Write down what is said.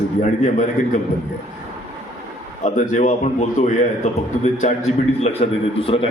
आणि ती American company आहे. आता जेव्हा आपण बोलतो AI, तर फक्त ते चॅट जीपीटीच लक्षात येते, दुसरं काय.